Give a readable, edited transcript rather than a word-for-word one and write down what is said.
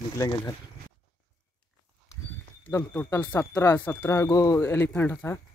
निकलेंगे घर। एकदम टोटल 17 गो एलिफेंट था।